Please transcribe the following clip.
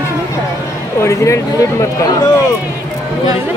Original delete मत करना।